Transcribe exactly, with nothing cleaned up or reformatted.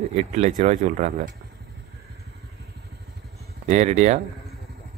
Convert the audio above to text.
எட்டு லட்ச ரூபா சொல்கிறாங்க. நேரடியாக.